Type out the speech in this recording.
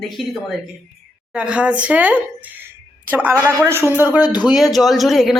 দেখিয়ে দিই তোমাদেরকে। রাখা আছে সব আলাদা করে সুন্দর করে ধুয়ে জল ঝরিয়ে এখানে।